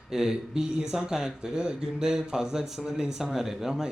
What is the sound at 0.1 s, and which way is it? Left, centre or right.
Speech, centre.